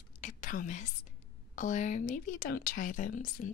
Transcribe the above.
I promise. Or maybe don't try them since.